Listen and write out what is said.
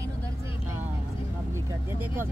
उधर से एक लाइन हाँ, अब ये कर दिया, देखो।